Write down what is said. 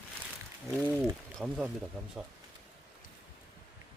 오, 감사합니다. 감사.